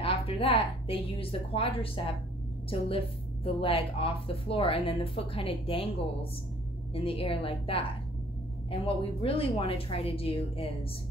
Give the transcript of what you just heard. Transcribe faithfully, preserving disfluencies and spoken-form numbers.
After that, they use the quadricep to lift the leg off the floor, and then the foot kind of dangles in the air like that. And what we really want to try to do is